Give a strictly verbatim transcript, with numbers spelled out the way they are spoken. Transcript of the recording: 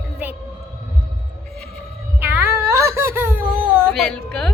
Welcome.